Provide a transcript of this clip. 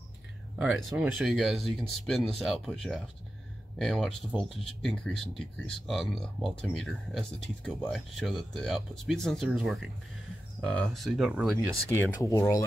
Alright, so I'm going to show you guys you can spin this output shaft and watch the voltage increase and decrease on the multimeter as the teeth go by to show that the output speed sensor is working. So you don't really need a scan tool or all